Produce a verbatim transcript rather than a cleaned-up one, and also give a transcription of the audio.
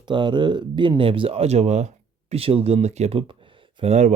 Taraftarı bir nebze acaba bir çılgınlık yapıp Fenerbahçe